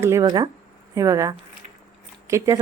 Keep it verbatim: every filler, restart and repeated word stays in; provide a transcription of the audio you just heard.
लागले बघा. हे बघा किती.